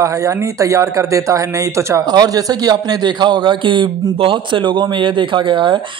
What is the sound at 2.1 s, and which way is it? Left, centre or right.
A man's voice, right.